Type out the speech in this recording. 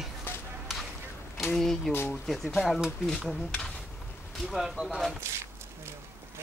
มีอยู่ 75 รูปีตอนนี้ ประมาณ